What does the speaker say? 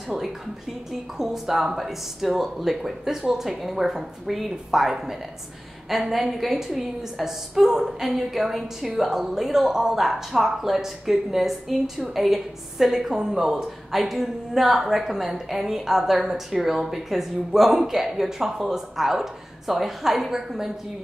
Until it completely cools down but is still liquid. This will take anywhere from 3 to 5 minutes. And then you're going to use a spoon and you're going to ladle all that chocolate goodness into a silicone mold. I do not recommend any other material because you won't get your truffles out. So I highly recommend you